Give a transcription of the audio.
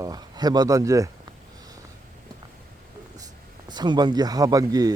해마다 이제 상반기, 하반기.